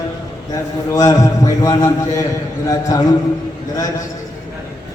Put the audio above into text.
त्याचबरोबर पैलवान आमचे विराज साळू, विराज.